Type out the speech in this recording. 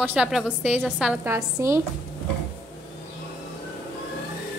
Mostrar pra vocês, a sala tá assim.